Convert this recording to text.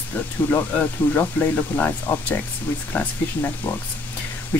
To roughly localize objects with classification networks. We